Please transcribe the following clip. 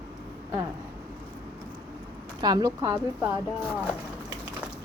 ถามลูกค้าพี่ปาได้